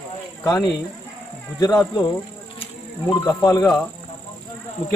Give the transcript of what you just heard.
కానీ గుజరాత్లో 3 దఫాలుగా.